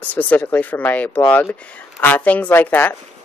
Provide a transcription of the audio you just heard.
specifically for my blog, things like that.